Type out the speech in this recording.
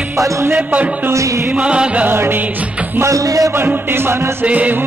పల్లె పట్టు ఈ మాగాణి మల్లె వంటి మనసే.